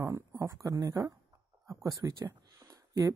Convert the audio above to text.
On off करने का आपका स्विच है। ये।